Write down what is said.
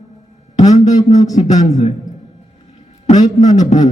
થોર્નડાઇકનો એક સિદ્ધાંત છે, પ્રયત્ન અને ભૂલ.